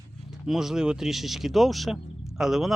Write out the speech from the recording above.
Можливо, трішечки довше, але вона.